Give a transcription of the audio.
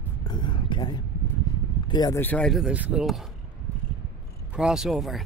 Okay. The other side of this little crossover.